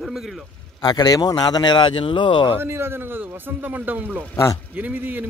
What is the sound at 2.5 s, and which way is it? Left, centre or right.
Speech, right.